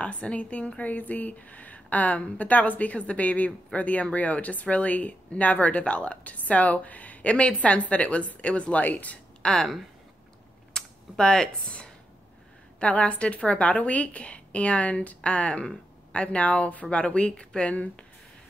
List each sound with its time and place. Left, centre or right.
0.0 s a woman's voice: left
9.4 s speech: centre
10.7 s computer keyboard: centre
12.7 s a woman's voice: left